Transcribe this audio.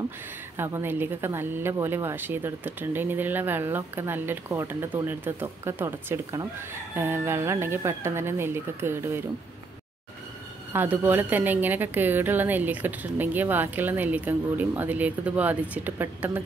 അപ്പോൾ നെല്ലിക്കൊക്കെ നല്ലപോലെ വാഷ് ചെയ്തെടുത്തിട്ടുണ്ട്. ഇനി ഇതിലുള്ള വെള്ളമൊക്കെ നല്ലൊരു കോട്ടന്റെ തുണി എടുത്തൊക്കെ തുടച്ചെടുക്കണം. വെള്ളം ഉണ്ടെങ്കിൽ പെട്ടെന്ന് തന്നെ നെല്ലിക്ക കേട് വരും. അതുപോലെ തന്നെ ഇങ്ങനെയൊക്കെ കേടുള്ള നെല്ലിക്ക ഇട്ടിട്ടുണ്ടെങ്കിൽ ബാക്കിയുള്ള നെല്ലിക്കം കൂടിയും അതിലേക്ക് ഇത് ബാധിച്ചിട്ട് പെട്ടെന്ന്.